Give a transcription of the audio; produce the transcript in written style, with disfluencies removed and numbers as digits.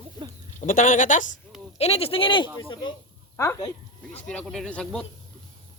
Butang na gatas? Ini testing ini. Ha? Nag-ispira ko din sa sagbot.